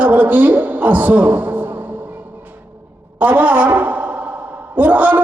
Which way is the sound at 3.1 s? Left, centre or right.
Right.